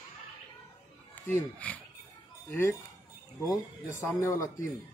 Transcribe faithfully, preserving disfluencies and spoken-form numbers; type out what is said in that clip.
तीन, एक दो, ये सामने वाला तीन।